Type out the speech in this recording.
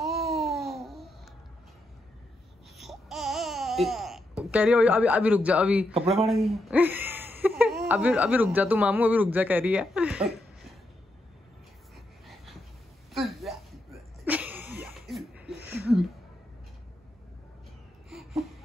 कह रही हो अभी अभी रुक जा, अभी कपड़े फाड़ेगी। अभी अभी रुक जा तू मामू, अभी रुक जा, कह रही है।